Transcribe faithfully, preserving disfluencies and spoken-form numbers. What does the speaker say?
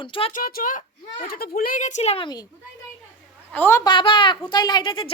চ চ চ, ওটা তো ভুলেই গেছিলাম আমি। ও বাবা, কোথায় লাইট আছে?